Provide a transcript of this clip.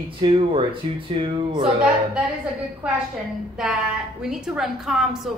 2 or a 2-2 or So that is a good question that we need to run comps. So.